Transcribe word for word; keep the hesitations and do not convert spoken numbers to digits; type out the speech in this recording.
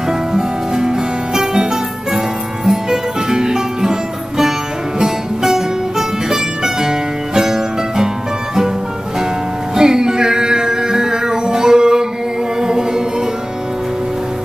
Meu amor.